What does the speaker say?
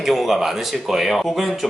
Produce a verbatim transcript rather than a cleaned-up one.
경우가 많으실 거예요. 혹은 좀